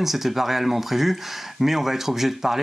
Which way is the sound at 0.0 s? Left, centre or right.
Centre.